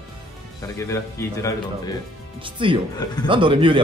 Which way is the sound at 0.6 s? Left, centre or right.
Centre.